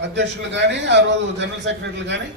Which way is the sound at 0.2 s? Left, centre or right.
Right.